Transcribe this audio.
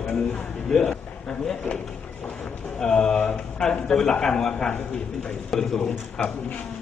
กันเยอะ แบบนี้ ถ้าโดยหลักการของอาคารก็คือขึ้นไปสูงครับ